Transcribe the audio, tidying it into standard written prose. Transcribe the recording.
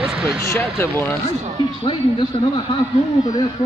It's quite shit to be honest. Keep sliding just another half mole over there.